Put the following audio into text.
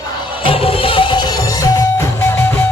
(no speech)